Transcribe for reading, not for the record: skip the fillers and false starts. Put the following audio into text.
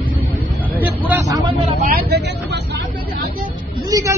ये पूरा सामान मेरा बाहर फेंके, सुबह 7 बजे आके इलीगल।